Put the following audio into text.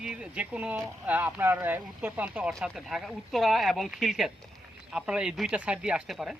যে কোনো আপনার উত্তর প্রান্ত অর্থাৎ ঢাকা উত্তরা এবং খিলক্ষেত, আপনারা এই দুইটা সাইড দিয়ে আসতে পারেন।